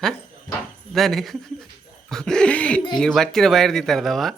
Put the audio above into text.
ಹಾಂ ದಾನೆ ಈ ಬಚ್ಚಿನ ಬಾಯಿರ್ದಿತ್ತಾರದವ.